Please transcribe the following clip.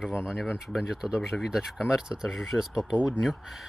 Czerwono. Nie wiem, czy będzie to dobrze widać w kamerce, też już jest po południu.